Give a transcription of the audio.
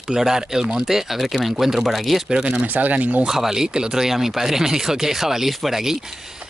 Explorar el monte, a ver qué me encuentro por aquí. Espero que no me salga ningún jabalí, que el otro día mi padre me dijo que hay jabalíes por aquí.